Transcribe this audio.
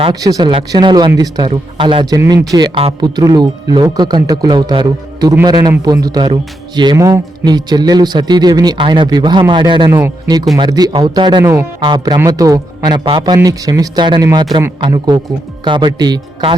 రాక్షస లక్షణాలు అందిస్తారు. అలా జన్మించే ఆ పుత్రులు లోకకంటకులవుతారు, దుర్మరణం పొందుతారు. ఏమో నీ చెల్లెలు సతీదేవిని ఆయన వివాహమాడాడనో నీకు మర్ది అవుతాడనో ఆ భ్రమతో మన పాపాన్ని క్షమిస్తాడని మాత్రం అనుకోకు. కాబట్టి.